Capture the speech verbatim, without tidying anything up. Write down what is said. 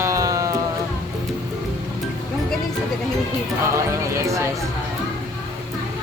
Ah, Yung ganisa din na hinihiwa. Oo, yes, yes.